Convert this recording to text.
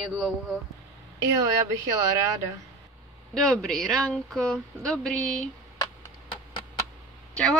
Dlouho. Jo, já bych jela ráda. Dobrý ránko, dobrý. Čau.